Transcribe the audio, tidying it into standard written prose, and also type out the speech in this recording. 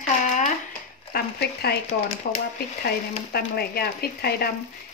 ค่ะตำพริกไทยก่อนเพราะว่าพริกไทยเนี่ยมันตำแหลกยากพริกไทยดำ